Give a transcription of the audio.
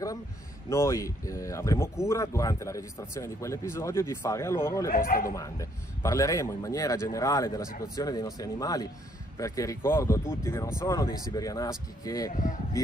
Noi avremo cura durante la registrazione di quell'episodio di fare a loro le vostre domande. Parleremo in maniera generale della situazione dei nostri animali, perché ricordo a tutti che non sono dei Siberian Husky che